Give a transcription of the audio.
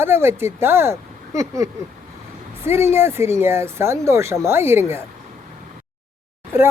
அதை வச்சு தான். சிரிங்க சிரிங்க, சந்தோஷமாக இருங்க.